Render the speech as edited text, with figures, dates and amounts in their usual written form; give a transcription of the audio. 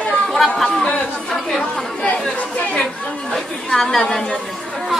보라파. 안 돼, 안 돼, 안 돼, 안 돼.